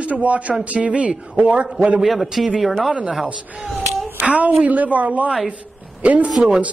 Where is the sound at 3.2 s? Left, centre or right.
Right.